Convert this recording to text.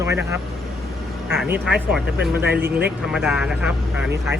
น้อยนะครับ นี่ท้ายฟอร์ดจะเป็นบันไดลิงเล็กธรรมดานะครับนี่ท้าย